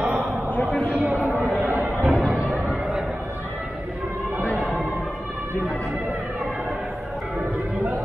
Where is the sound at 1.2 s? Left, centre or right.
Right.